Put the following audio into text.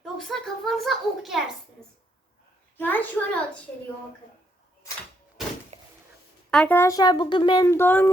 Yoksa kafanıza ok yersiniz. Yani şöyle ateş ediyor bakın. Arkadaşlar, bugün benim doğum